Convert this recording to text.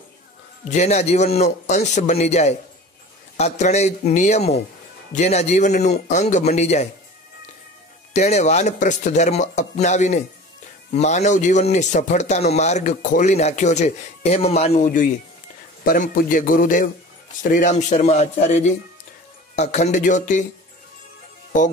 જેના જીવનનો અંશ બની જાય, આ ત્રણેય નિયમો જેના જીવનનું અંગ બની જાય, તેણે વાનપ્રસ્થ ધર્મ અપનાવીને માનવ જીવનની સફળતાનો માર્ગ ખોલી નાખ્યો છે એમ માનવું જોઈએ. પરમ પૂજ્ય ગુરુદેવ શ્રીરામ શર્મા આચાર્યજી, અખંડ જ્યોતિ.